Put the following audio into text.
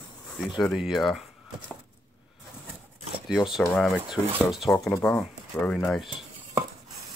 These are the steel ceramic tubes I was talking about. Very nice.